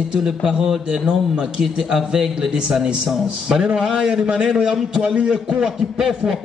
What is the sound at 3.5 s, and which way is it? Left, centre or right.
A man's voice, right.